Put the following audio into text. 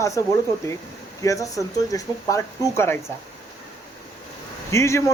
असं बोलत होते की याचा संतोष देशमुख पार्ट 2 करायचा. ही जी.